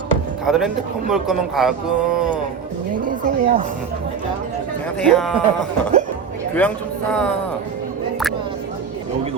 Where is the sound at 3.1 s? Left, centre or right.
Right.